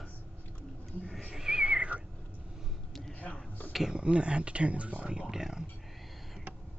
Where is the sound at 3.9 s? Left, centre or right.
Right.